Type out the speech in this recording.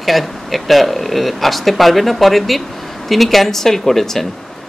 একটা আসতে পারবে না পরের দিন, তিনি ক্যান্সেল করেছেন।